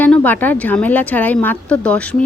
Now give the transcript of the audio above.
যেন বাটার ঝামেলা ছাড়াই মাত্র 10 মিনিট।